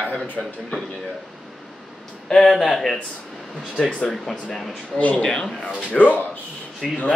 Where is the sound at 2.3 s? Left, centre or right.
Centre.